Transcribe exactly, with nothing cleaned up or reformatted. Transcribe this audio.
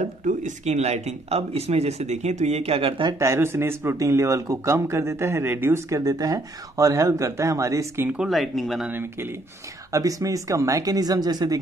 To skin lightening. अब इसमें जैसे देखें तो ये क्या करता है, tyrosinase protein level को कम कर देता है, रिड्यूस कर देता है और हेल्प करता है हमारी स्किन को लाइटनिंग बनाने के लिए। अब इसमें इसका मैकेनिज्म जैसे देखें।